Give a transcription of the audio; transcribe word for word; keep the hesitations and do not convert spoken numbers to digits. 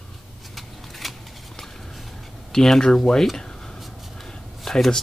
DeAndrew White, Titus.